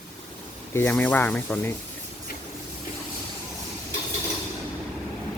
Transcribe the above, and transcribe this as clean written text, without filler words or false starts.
แกยังไม่ว่างไหมตอนนี้